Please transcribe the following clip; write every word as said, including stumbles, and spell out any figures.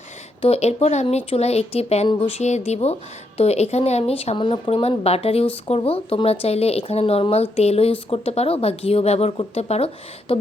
তো এরপর আমি চুলায় একটি প্যান বসিয়ে দিব। তো এখানে আমি সামান্য পরিমাণ বাটার ইউজ করব। তোমরা চাইলে এখানে নর্মাল তেলও ইউজ করতে পারো বা ঘিও ব্যবহার করতে পারো। তো।